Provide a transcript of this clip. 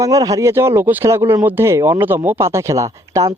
বাংলার হারিয়ে যাওয়া লোকজ খেলাগুলোর মধ্যে অন্যতম পাতা খেলা। টান।